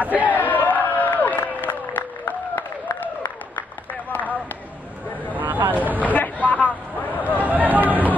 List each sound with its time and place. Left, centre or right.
0.0 s chant: right
0.3 s crowd: left
5.3 s vehicle: right
6.1 s vehicle: left
7.4 s a sound: right